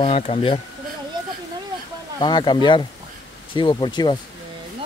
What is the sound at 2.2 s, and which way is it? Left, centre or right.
Speech, centre.